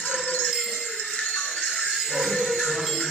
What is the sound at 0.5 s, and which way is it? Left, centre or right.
Music, centre.